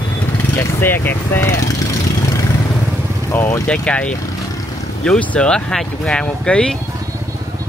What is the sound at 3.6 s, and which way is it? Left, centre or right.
Speech, centre.